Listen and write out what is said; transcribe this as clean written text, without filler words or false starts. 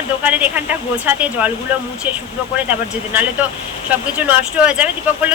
দোকানের এখানটা গোছাতে, জলগুলো মুছে শুকনো করে তারপর যেতে, নাহলে তো সবকিছু নষ্ট হয়ে যাবে। দীপক বললো।